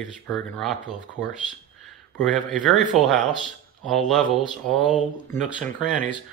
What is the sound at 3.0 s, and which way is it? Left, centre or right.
Speech, centre.